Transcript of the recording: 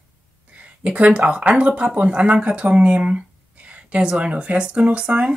Ihr könnt auch andere Pappe und anderen Karton nehmen. Der soll nur fest genug sein.